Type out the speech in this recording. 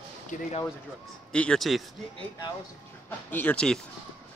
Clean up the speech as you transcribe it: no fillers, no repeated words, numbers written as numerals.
Get 8 hours of drugs. Eat your teeth. Get 8 hours of drugs. Eat your teeth.